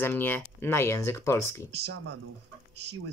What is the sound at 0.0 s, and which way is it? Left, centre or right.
Speech, centre.